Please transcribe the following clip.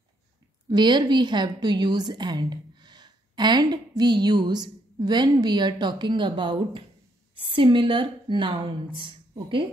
Where we have to use and. And we use when we are talking about similar nouns. Okay.